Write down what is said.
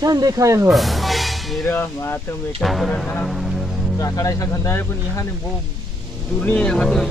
छान देखाय हो. मेरा मा तो मेकअप करना राखाडा ऐसा गंधा है, पण यहाँ ने वो दूर नहीं है यहाँ तो.